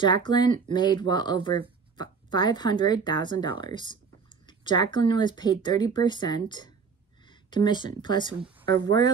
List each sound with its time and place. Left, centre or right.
0.0 s speech: centre